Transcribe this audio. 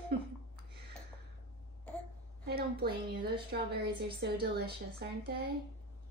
I don't blame you. Those strawberries are so delicious, aren't they?